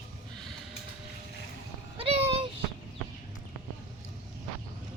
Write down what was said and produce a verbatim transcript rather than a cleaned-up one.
Paresh.